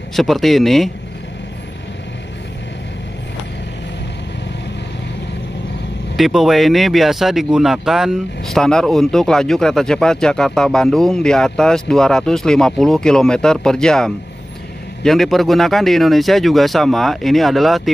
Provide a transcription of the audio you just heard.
Seperti ini. Tipe W ini biasa digunakan standar untuk laju kereta cepat Jakarta-Bandung di atas 250 km per jam. Yang dipergunakan di Indonesia juga sama, ini adalah tipe